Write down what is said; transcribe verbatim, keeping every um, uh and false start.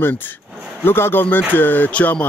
Local government chairman.